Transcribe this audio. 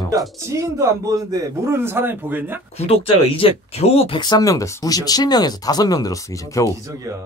야, 지인도 안 보는데 모르는 사람이 보겠냐? 구독자가 이제 겨우 103명 됐어. 97명에서 5명 늘었어 이제 겨우. 기적이야.